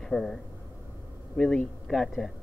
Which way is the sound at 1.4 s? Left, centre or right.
Centre.